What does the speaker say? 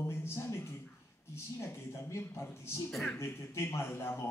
Comensales que quisiera que también participen de este tema del amor.